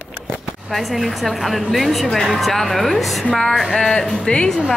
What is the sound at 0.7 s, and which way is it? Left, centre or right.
A woman's voice, centre.